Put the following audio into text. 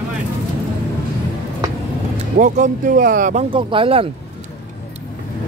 Welcome to Bangkok, Thailand.